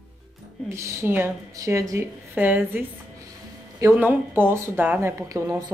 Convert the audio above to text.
Bichinha cheia de fezes. Eu não posso dar, né? Porque eu não sou